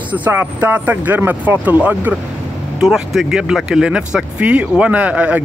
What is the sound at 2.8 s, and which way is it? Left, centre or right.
Speech, centre.